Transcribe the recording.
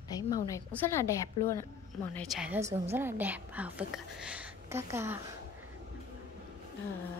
Đấy, màu này cũng rất là đẹp luôn ạ. Màu này trải ra giường rất là đẹp, hợp với các.